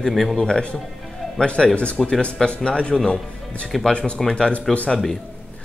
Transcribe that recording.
Mesmo do resto. Mas tá aí, vocês curtiram esse personagem ou não? Deixa aqui embaixo nos comentários pra eu saber.